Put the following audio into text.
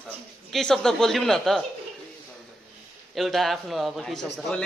केही शब्द बोलिदिउँ न त एउटा आफ्नो, अब केही शब्द।